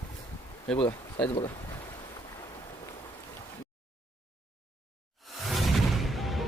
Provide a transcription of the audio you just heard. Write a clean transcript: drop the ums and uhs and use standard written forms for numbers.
हे बघा, साईज बघा.